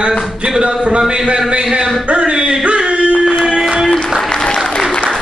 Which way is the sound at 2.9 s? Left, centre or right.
Right.